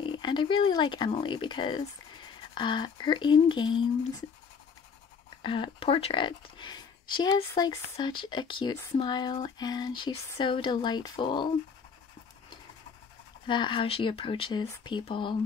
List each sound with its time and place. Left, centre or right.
0.0 s speech: left
5.3 s speech: left
13.5 s speech: left